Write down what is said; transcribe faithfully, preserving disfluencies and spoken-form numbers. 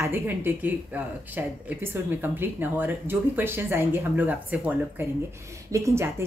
आधे घंटे के शायद एपिसोड में कंप्लीट ना हो और जो भी क्वेश्चंस आएंगे हम लोग आपसे फॉलोअप करेंगे, लेकिन जाते।